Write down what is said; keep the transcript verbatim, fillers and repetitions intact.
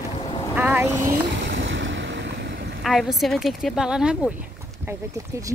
Aí, aí você vai ter que ter bala na agulha. Aí vai ter que ter dinheiro.